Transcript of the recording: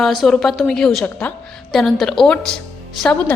स्वरूपात तुम्ही घेऊ शकता. त्यानंतर ओट्स, साबुदाणा.